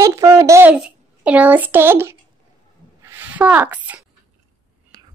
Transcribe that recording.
Food is roasted fox.